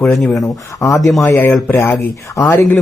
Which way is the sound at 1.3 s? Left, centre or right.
Left.